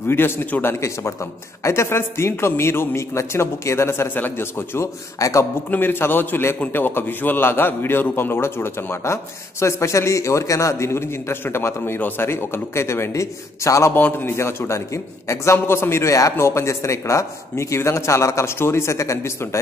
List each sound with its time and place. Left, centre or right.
0.0 s a man's voice: left
5.2 s a man's voice: left
5.7 s a man's voice: left
13.9 s a man's voice: left